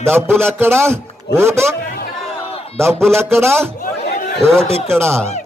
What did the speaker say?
డబ్బులు అక్కడ ఓటు, డబ్బులు అక్కడ ఓటు ఇక్కడ.